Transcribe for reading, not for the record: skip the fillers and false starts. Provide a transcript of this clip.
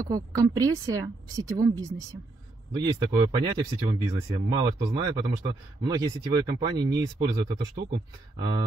Такое компрессия в сетевом бизнесе? Ну, есть такое понятие в сетевом бизнесе, мало кто знает, потому что многие сетевые компании не используют эту штуку.